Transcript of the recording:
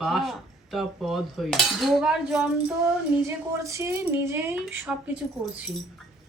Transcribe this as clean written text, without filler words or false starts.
পাঁচটা পদ হই। জোগাড় যন্ত্র নিজে করছি, নিজেই সব কিছু করছি।